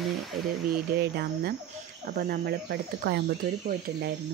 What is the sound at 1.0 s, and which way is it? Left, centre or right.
Speech, right.